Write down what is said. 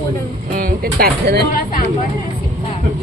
หนึ่ง ไปตัดใช่ไหม โลละ350 บาท